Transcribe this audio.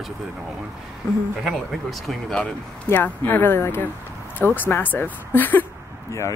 With it, and I want one. I kind of think it looks clean without it. Yeah, I really like it. It looks massive. Yeah.